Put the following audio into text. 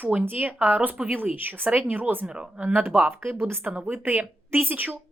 Фонді розповіли, що середній розмір надбавки буде становити 1000.